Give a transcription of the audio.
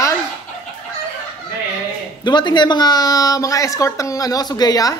Dumating na yung mga escort ng ano, Sogea.